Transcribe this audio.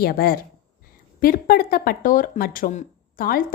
பிற்படுத்தப்பட்டோர் மற்றும்.